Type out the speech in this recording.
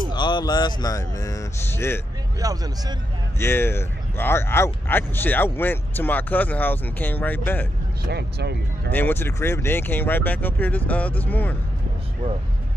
All last night, man. Shit. Y'all was in the city? Yeah. I went to my cousin's house and came right back. Something told me. Then went to the crib and then came right back up here this morning. I swear.